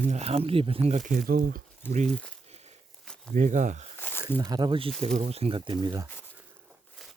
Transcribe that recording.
아무리 생각해도 우리 외가 큰 할아버지 댁으로 생각됩니다.